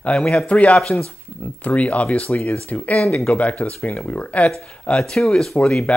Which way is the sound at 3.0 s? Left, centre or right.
Centre.